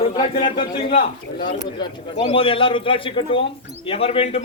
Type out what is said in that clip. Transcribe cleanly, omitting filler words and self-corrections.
ருத்ராட்சி எடுத்து வச்சீங்களா? போகும்போது எல்லாரும் ருத்ராட்சி கட்டுவோம். எவர் வேண்டும்.